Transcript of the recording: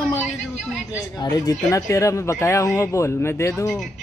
मांगेंगे उतने देगा। अरे जितना तेरा मैं बकाया हूँ वो बोल, मैं दे दूँ।